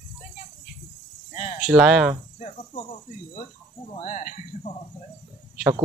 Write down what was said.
Tsis laib. Tshav kub.